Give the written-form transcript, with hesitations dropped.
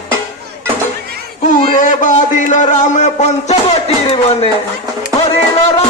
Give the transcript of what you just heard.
কুরে বাদিল রাম পঞ্চবটির বনে, হরিল।